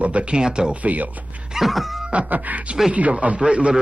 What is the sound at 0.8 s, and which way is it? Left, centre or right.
Speech, right.